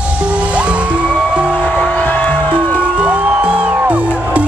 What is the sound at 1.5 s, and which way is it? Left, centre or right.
Music, left.